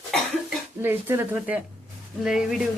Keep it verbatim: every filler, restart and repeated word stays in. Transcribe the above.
लय चलत होत्या, लय व्हिडिओ.